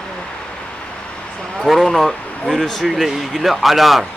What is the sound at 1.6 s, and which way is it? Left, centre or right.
Speech, centre.